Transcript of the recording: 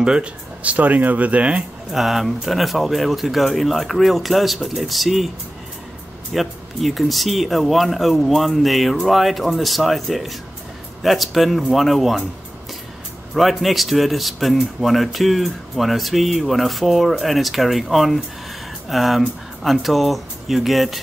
Numbered, starting over there. Don't know if I'll be able to go in like real close, but let's see. Yep, you can see a 101 there, right on the side there. That's pin 101. Right next to it is pin 102, 103, 104, and it's carrying on until you get